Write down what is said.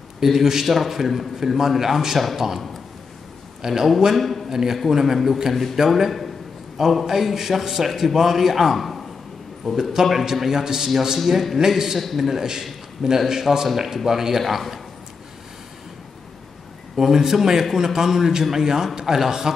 إذ يشترط في المال العام شرطان: الأول أن يكون مملوكا للدولة أو أي شخص اعتباري عام، وبالطبع الجمعيات السياسية ليست من الأشخاص الاعتبارية العامة. ومن ثم يكون قانون الجمعيات على خط.